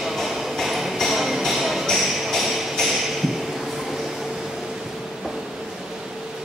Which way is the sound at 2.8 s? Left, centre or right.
Centre.